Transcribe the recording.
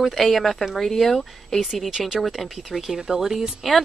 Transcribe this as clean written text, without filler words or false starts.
With AM/FM radio, a CD changer with MP3 capabilities, and